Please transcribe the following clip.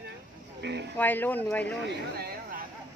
วัยรุ่นวัยรุ่น